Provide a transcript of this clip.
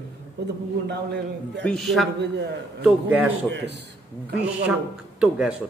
ও তো পুকুর নামলে বিষাক্ত গ্যাস ওঠে, বিষাক্ত গ্যাস ওঠে।